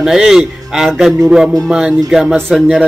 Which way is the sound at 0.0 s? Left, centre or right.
Centre.